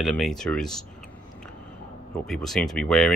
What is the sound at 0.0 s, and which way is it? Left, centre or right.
Speech, centre.